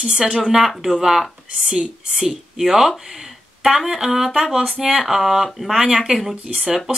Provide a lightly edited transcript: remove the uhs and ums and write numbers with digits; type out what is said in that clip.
Císařovna vdova Sisi, jo? Tam ta vlastně má nějaké hnutí.